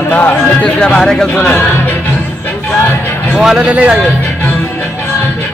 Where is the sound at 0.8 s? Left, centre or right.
Centre.